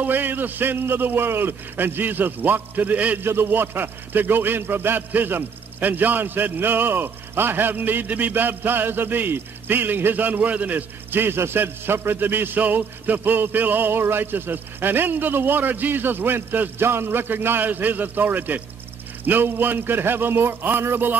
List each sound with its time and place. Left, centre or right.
0.0 s a man's voice: right
3.2 s a man's voice: right